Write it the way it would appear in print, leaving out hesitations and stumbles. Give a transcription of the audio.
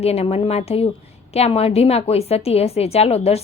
અને મનમાં થયું કે આ મઢીમાં કોઈ સતી હશે, ચાલો દર્શન.